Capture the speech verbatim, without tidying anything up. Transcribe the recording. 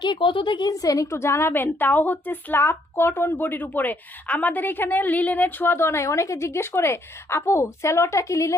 কি কততে কিনছেন একটু জানাবেন। তাও হচ্ছে স্লাব কটন বডির উপরে। আমাদের এখানে লিলেনের ছোঁয়া দেওয়া নাই। অনেকে জিজ্ঞেস করে, আপু, সেলোয়ারটা কি লিলেন?